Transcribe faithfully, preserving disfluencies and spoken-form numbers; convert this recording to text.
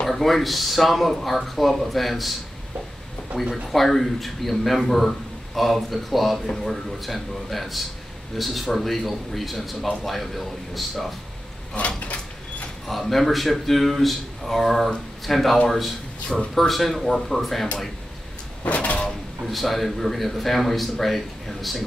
Are going to some of our club events, we require you to be a member of the club in order to attend the events. This is for legal reasons about liability and stuff. Um, uh, membership dues are ten dollars per person or per family. Um, we decided we were gonna give the families the break and the single.